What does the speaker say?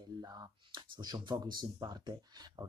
La Motion Focus in parte.